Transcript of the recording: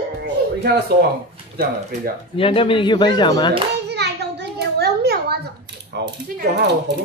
你看他手网这样的，可以这样。你要跟 Mini Q 分享吗？那是来给我对接，我用面我要怎么接？好，哇，它有好多。